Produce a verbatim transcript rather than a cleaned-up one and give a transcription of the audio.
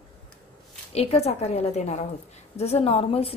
एकच आकार याला देणार आहोत. जसं नॉर्मल.